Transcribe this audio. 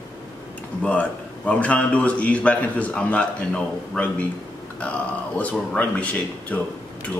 But what I'm trying to do is ease back in because I'm not in no rugby, what's the word, rugby shape to